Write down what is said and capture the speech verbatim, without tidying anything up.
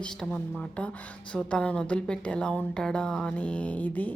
ఇష్టం అనమాట. సో తనను వదిలిపెట్టి ఎలా ఉంటాడా అని ఇది.